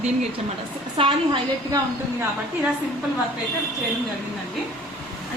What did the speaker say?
దీనికి ఇచ్చామన్నమాట. సారీ హైలైట్గా ఉంటుంది కాబట్టి ఇలా సింపుల్ వర్క్ అయితే చేయడం జరిగిందండి.